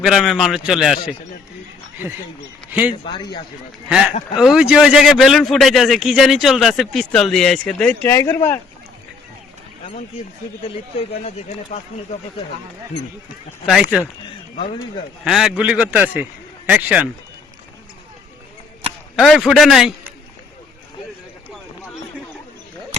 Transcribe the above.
গ্রামের মানুষ চলে আসে। হ্যাঁ, ওই যে ওই জায়গায় বেলুন ফুটাইতেছে, কি জানি চলতেছে পিস্তল দিয়ে। আজকে দেখ ট্রাই করবা। এমন কি পৃথিবীতে লিপ্তই পায় না যেখানে 5 মিনিট অপচয় হবে। তাই তো। হ্যাঁ, গুলি করতে আছে। অ্যাকশন। এই ফুটে নাই।